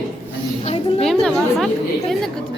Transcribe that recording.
Benim de var bak. Benim de.